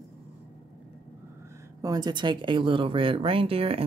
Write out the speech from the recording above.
Going to take a little red reindeer and